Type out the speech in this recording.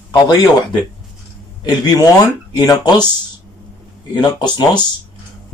قضية واحدة، البيمول ينقص نص.